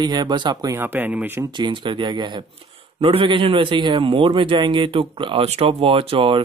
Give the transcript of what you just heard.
है, बस आपको यहाँ पे एनिमेशन चेंज कर दिया गया है। नोटिफिकेशन वैसे ही है। मोर में जाएंगे तो स्टॉप वॉच और।